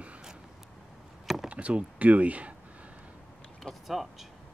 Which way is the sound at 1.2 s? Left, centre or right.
Centre.